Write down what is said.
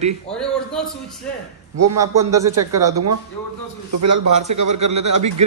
और ये original switch है, वो मैं आपको अंदर से चेक करा दूंगा। तो फिलहाल बाहर से कवर कर लेते हैं। अभी।